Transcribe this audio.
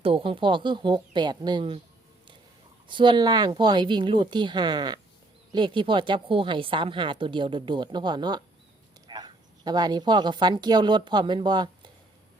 ตัวของพ่อคือ681ส่วนล่างพ่อให้วิ่งลูดที่5เลขที่พ่อจับคู่ให้35ตัวเดียวโดดๆเนาะพ่อเนาะ แล้วบาดนี้พ่อก็ฝันเกี่ยวรถพ่อแม่นบ่